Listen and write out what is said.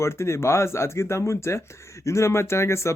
ಕೊಡ್ತೀನಿ ಬಾಸ್. ಅದಕ್ಕಿಂತ ಮುಂಚೆ ಇನ್ನು ನಮ್ಮ ಚಾನಲ್ಗೆ.